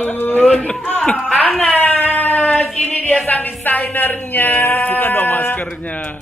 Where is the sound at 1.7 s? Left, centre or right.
Left.